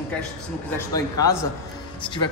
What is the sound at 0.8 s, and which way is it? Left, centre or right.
Speech, centre.